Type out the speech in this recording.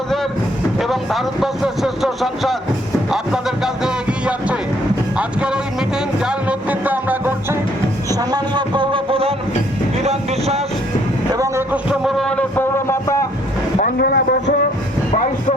এবং ভারতবর্ষের শ্রেষ্ঠ সংসদ আপনাদের কাছে এগিয়ে যাচ্ছে। আজকের এই মিটিং যার নেতৃত্বে আমরা করছি, সম্মানীয় পৌর প্রধান বিধান বিশ্বাস এবং 21 নম্বর ওয়ার্ডের পৌরমাতা অঞ্জনা বসু, 22।